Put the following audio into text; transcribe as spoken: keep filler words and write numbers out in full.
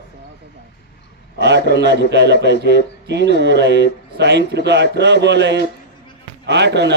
आठ रना जिंकायला पाहिजे. तीन ओव्हर आहेत, सायंत्रिक अठरा बॉल आहेत, आठ रना.